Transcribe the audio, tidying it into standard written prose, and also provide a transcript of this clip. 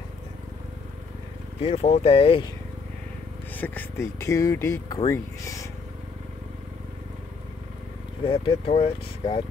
Beautiful day, 62 degrees. They have pit toilets, got